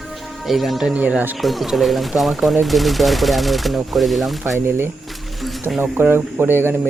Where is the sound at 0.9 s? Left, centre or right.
Right.